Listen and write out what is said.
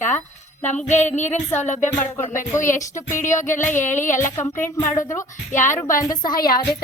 ನಮಗೆ ನೀರಿನ ಸೌಲಭ್ಯ ಮಾಡಿಕೊಡ್ಬೇಕು. ಎಷ್ಟು PDOಗೆಲ್ಲ ಹೇಳಿ ಎಲ್ಲ ಕಂಪ್ಲೇಂಟ್ ಮಾಡಿದ್ರು ಯಾರು ಬಂದು ಸಹ ಯಾವುದೇ.